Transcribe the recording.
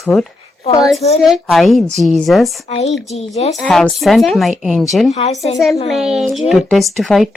Falsehood. I, Jesus, I, Jesus, have sent my angel have sent my angel to testify.